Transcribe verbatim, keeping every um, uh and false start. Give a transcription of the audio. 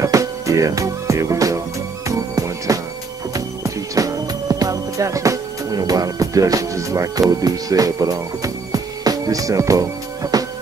Yeah, here we go. One time, two times. Wild Productions. We in Wild Productions, just like old dude said, but um, this simple.